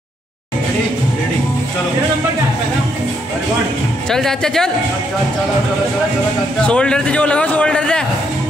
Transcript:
Ready ready, चलो। मेरा number क्या है पहला? Very good. चल चाचा चल। चल चलो चलो चलो चलो चाचा। शोल्डर से जोर लगाओ, शोल्डर से।